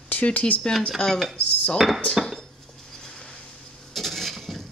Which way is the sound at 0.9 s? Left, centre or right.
Centre.